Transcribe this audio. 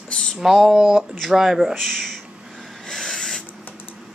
Small dry brush.